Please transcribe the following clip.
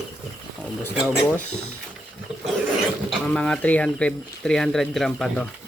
Ubos na ubos. Mga 300 gram pa to.